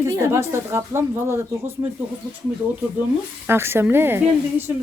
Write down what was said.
Biz de başladık ablam. Vallahi da 9 muydu 9.30 muydu oturduğumuz. Akşam ne? Kendi işimiz.